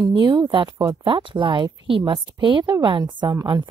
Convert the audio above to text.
Knew that for that life he must pay the ransom on.